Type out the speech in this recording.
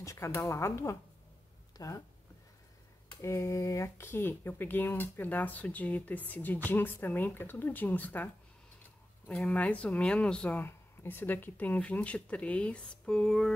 De cada lado, ó, tá? Aqui eu peguei um pedaço de tecido de jeans também, porque é tudo jeans, tá? É mais ou menos, ó, esse daqui tem 23 por